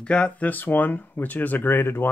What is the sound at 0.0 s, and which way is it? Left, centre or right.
Speech, centre.